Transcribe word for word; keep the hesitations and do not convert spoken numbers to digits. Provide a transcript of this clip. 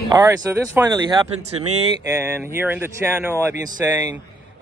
All right, so this finally happened to me, and here in the channel I've been saying